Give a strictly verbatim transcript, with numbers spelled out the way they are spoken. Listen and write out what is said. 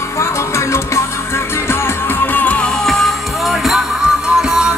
ฟ้าอกใจลูกบอลน้ำเทพที่ดาว